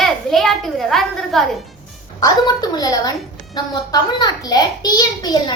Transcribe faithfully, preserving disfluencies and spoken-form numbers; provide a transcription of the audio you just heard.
விளையாட்டு வீரரா இருந்திருக்காரு. அது மட்டும் இல்ல லவன், நம்ம தமிழ்நாட்டுல டிஎன்பிஎல்.